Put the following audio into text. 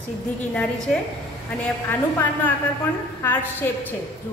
સીધી કિનારી છે અને આનું પાનનો આકાર પણ હાર્ટ શેપ છે.